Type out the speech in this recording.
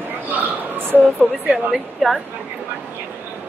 Så får vi se vad vi hittar.